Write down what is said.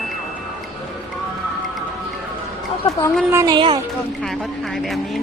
เอากระเป๋าเงินมาไหนอ่ะ กล้องถ่ายเขาถ่ายแบบนี้